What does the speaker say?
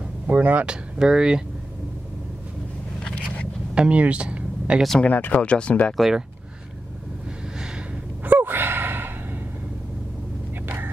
We're not very amused. I guess I'm gonna have to call Justin back later. Whew. It